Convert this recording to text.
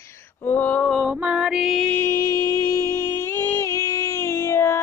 Oh Maria.